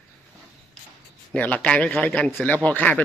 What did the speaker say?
เนี่ยหลักการคล้ายๆกันเสร็จแล้วพอคาดไป